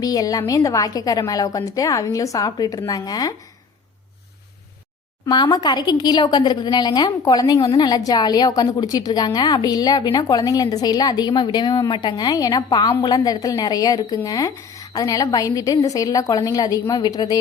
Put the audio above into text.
எல்லாமே இந்த வாய்க்காக்கரை மேலே உட்காந்துட்டு அவங்களும் சாப்பிட்டுட்டு இருந்தாங்க. மாமா கரைக்கு கீழே உட்காந்துருக்கிறதுனாலங்க குழந்தைங்க வந்து நல்லா ஜாலியாக உட்காந்து குடிச்சிட்டு இருக்காங்க. அப்படி இல்லை அப்படின்னா குழந்தைங்கள இந்த சைடில் அதிகமாக விடவே மாட்டாங்க. ஏன்னா பாம்புலாம் இந்த இடத்துல நிறையா இருக்குங்க. அதனால பயந்துட்டு இந்த சைடில் குழந்தைங்கள அதிகமாக விடுறதே.